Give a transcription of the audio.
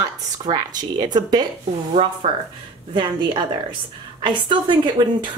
Scratchy. It's a bit rougher than the others. I still think it would